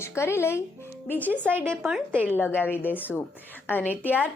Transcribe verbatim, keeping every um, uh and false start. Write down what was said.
કરી લઈ બીજી સાઈડે પણ તેલ લગાવી દેશું અને ત્યાર.